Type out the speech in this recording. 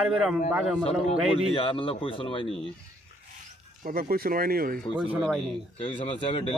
हम मतलब गए भी, मतलब कोई सुनवाई नहीं है, मतलब कोई सुनवाई नहीं हो रही, कोई सुनवाई नहीं है। कोई समस्या।